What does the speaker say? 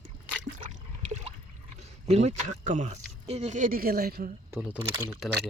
এর মধ্যে ছাক্কা মাছ। এদিকে এদিকে লাইট। তোলো তোলো তোলো, তেলাপিয়া।